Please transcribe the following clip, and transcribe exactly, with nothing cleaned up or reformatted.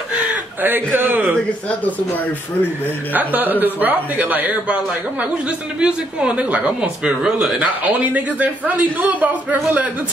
Hey, cuz. Nigga said I thought somebody friendly, man. I thought, cause bro, I'm thinking like everybody like, I'm like, what you listen to music on? Nigga like, I'm on Spinrilla. And I only niggas in Friendly knew about Spinrilla at the